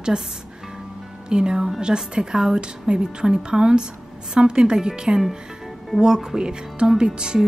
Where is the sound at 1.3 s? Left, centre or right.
Centre.